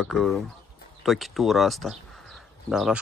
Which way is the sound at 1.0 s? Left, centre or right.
Centre.